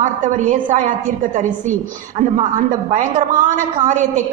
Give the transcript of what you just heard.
பார்த்தவர் ஏசாயா தீர்க்கதரிசி. அந்த பயங்கரமான காரியத்தை.